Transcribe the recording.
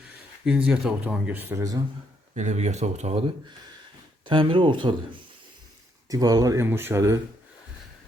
Birinci yataq otağını göstərəcəm. Belə bir yataq otağıdır. Təmiri ortadır. Divarlar emulsiyadır.